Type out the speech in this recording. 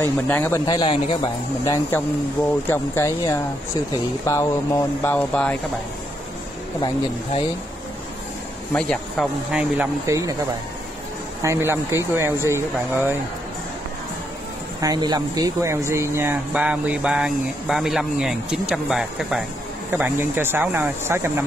Mình đang ở bên Thái Lan này các bạn, mình đang vô trong cái siêu thị Power Mall Power Buy các bạn. Các bạn nhìn thấy máy giặt không 25 kg nè các bạn. 25 kg của LG các bạn ơi. 25 kg của LG nha, 35.900 bạc các bạn. Các bạn nhân cho 650.